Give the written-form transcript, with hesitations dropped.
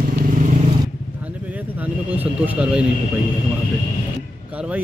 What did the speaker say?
थाने पे गए थे, थाने पे कोई संतोष कार्रवाई नहीं हो पाई है। वहाँ पे कार्रवाई।